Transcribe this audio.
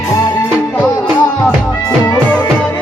મારી તારા.